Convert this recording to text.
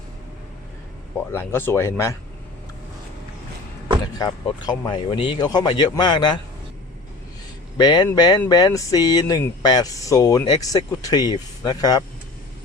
เบาะหลังก็สวยเห็นไหม นะครับรถเข้าใหม่วันนี้เขาเข้ามาเยอะมากนะ เบนซ์ C180 Executive นะครับ